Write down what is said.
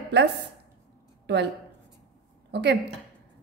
Plus 12. Okay.